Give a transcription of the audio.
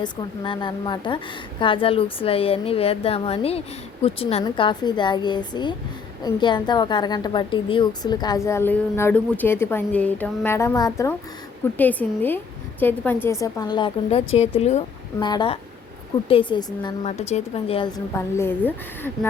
వేసుకుంటున్నాను అనమాట. కాజాలు ఉక్సులు అవన్నీ వేద్దామని కూర్చున్నాను కాఫీ తాగేసి. ఇంకెంత ఒక అరగంట పట్టింది ఉక్సులు కాజాలు, నడుము చేతి పని చేయటం, మెడ మాత్రం కుట్టేసింది. చేతి పని చేసే పని లేకుండా చేతులు మెడ కుట్టేసేసింది అనమాట. చేతి పని చేయాల్సిన పని లేదు.